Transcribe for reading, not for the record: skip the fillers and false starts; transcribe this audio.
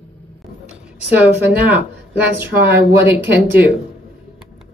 So for now, let's try what it can do.